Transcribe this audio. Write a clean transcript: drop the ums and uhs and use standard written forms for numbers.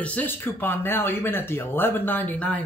Is this coupon now even at the $11.99